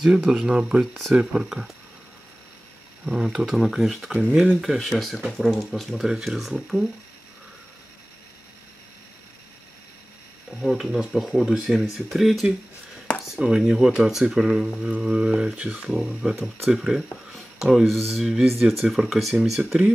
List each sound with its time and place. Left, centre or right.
0.0 s speech: centre
3.2 s speech: centre
10.6 s speech: centre
13.6 s speech: centre
15.9 s speech: centre